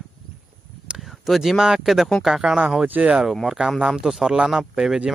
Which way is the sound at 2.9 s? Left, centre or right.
Right.